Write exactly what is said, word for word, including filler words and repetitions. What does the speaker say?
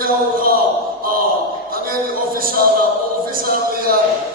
Ho kha a angeni officer officer lian.